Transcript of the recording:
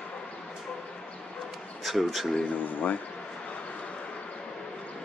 Totally Norway.